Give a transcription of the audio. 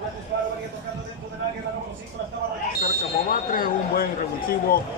Cárcamo Batre, un buen revulsivo.